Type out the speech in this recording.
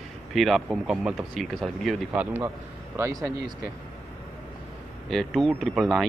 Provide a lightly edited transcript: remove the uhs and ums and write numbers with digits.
फिर आपको मुकम्मल तफसील के साथ वीडियो दिखा दूँगा। प्राइस है जी इसके 2999।